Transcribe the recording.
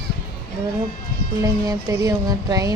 இது வந்து பிள்ளைங்க, பெரியவங்க, ட்ரெயின்.